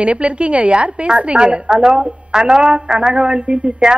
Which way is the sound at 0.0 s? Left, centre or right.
Right.